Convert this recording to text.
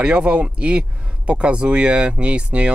Wariował i pokazuje nieistniejącą.